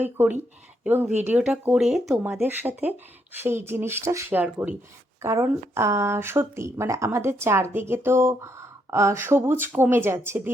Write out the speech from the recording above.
করি এবং ভিডিওটা করে তোমাদের সাথে সেই জিনিসটা শেয়ার করি। কারণ সত্যি মানে আমাদের চারদিকে তো সবুজ কমে যাচ্ছে।